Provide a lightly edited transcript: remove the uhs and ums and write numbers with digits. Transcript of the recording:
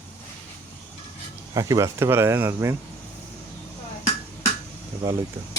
আঁকি বাঁচতে পারে নাজমিন, ভালোই তো।